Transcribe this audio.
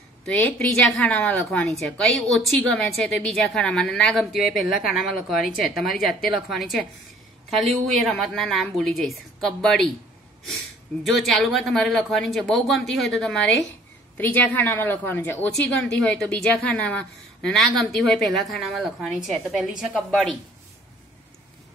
તો એ ત્રીજા ખાનામાં લખવાની છે. કઈ ઓછી ગમે છે તો એ બીજા ખાનામાં, અને ના ગમતી હોય પહેલા ખાનામાં લખવાની છે. તમારી જાતે લખવાની છે. ખાલી હું એ રમતના નામ બોલી જઈશ. કબડ્ડી જો ચાલુમાં તમારે લખવાની છે. બહુ ગમતી હોય તો તમારે ત્રીજા ખાનામાં લખવાનું છે, ઓછી ગમતી હોય તો બીજા ખાનામાં, ના ગમતી હોય પહેલા ખાનામાં લખવાની છે. તો પહેલી છે કબડ્ડી.